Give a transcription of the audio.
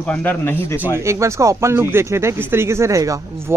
दुकानदार नहीं दे पाएगा। एक बार इसका ओपन लुक देख लेते हैं किस तरीके से रहेगा।